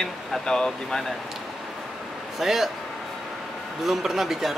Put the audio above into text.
Atau gimana? Saya belum pernah bicara.